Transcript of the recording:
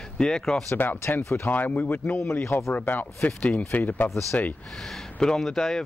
The aircraft's about 10 foot high and we would normally hover about 15 feet above the sea. But on the day of